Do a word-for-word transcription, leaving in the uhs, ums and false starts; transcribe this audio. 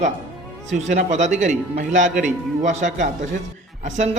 शिवसेना पदाधिकारी, महिला आघाडी, युवा शाखा तसेच आसनगाव.